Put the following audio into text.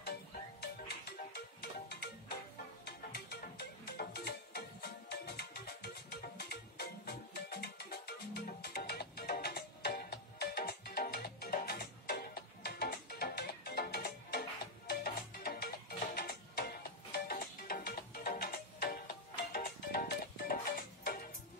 (no speech)